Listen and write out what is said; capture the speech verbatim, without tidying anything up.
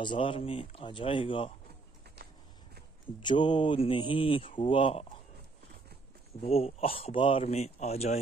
बाजार में आ जाएगा, जो नहीं हुआ वो अखबार में आ जाएगा।